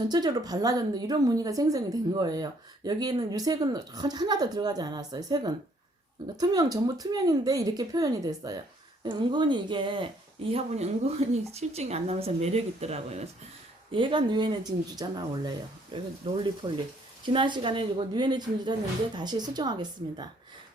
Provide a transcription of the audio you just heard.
전체적으로 발라졌는데 이런 무늬가 생성이 된 거예요. 여기에는 유색은 하나도 들어가지 않았어요. 색은. 그러니까 투명, 전부 투명인데 이렇게 표현이 됐어요. 은근히 이게 이 화분이 은근히 실증이 안 나면서 매력이 있더라고요. 그래서 얘가 뉴에네 진주잖아 원래요. 여기 롤리폴리. 지난 시간에 이거 뉴에네 진주를 했는데 다시 수정하겠습니다.